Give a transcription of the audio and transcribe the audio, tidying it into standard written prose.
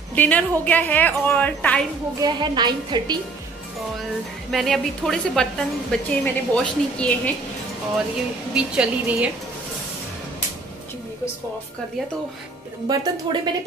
Dinner हो गया है और टाइम हो गया है 9:30 और मैंने अभी थोड़े से बर्तन बचे हैं, मैंने वॉश नहीं किए हैं और ये भी चल ही रही है। चिमनी को इसको ऑफ कर दिया। तो बर्तन थोड़े मैंने।